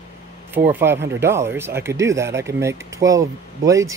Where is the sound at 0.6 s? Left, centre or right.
Centre.